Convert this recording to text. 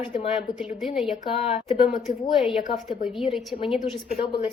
Завжди має бути людина, яка тебе мотивує, яка в тебе вірить. Мені дуже сподобалось.